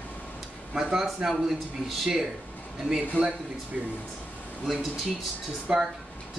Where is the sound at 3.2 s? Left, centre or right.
Left.